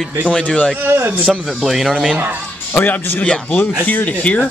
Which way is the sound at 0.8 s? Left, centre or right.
Right.